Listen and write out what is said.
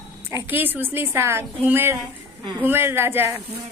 একই শুশনি শাক, ঘুমের রাজা।